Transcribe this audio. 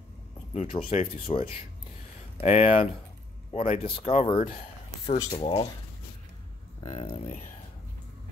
Neutral safety switch. And what I discovered, first of all, let me